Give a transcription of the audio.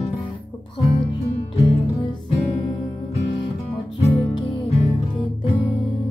Au bras d'une demoiselle, mon Dieu qu'elle était belle.